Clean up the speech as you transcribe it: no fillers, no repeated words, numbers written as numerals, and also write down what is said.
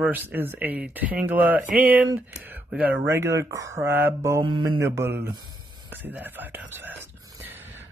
First is a Tangela, and we got a regular Crabominable. See that 5 times fast.